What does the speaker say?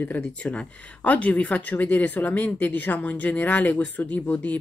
Tradizionali. Oggi vi faccio vedere solamente, diciamo, in generale questo tipo di